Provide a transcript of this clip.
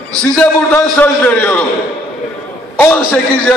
Size buradan söz veriyorum. 18